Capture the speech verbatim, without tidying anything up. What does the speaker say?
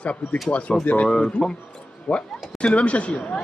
C'est un peu de décoration, des rétros et tout. Ouais. C'est le même châssis, hein.